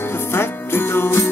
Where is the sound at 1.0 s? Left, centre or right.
Left.